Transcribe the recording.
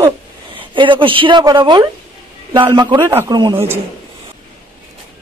এই দেখো শিরা বরাবর লাল মাকড়ের আক্রমণ হয়েছে।